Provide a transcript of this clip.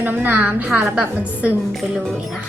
น้ำๆทาแล้วแบบมันซึมไปเลยนะคะ